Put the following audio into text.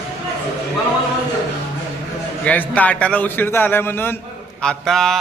Gas ताटाला उशीर झालाय म्हणून आता.